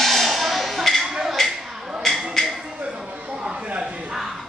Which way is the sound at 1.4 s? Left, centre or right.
Centre.